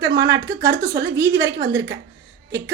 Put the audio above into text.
மாநாட்டுக்கு கருத்து சொல்ல வீதி வரைக்கும் வந்திருக்க.